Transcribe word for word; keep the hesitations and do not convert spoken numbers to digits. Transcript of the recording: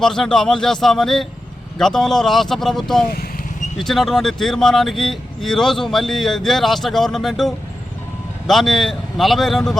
Percent అమలు చేస్తామని గతంలో రాష్ట్ర ప్రభుత్వం ఇచ్చినటువంటి తీర్మానానికి ఈరోజు మళ్ళీ ఇదే రాష్ట్ర గవర్నమెంటు దాన్ని నలభై రెండు.